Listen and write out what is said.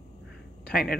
Tighten it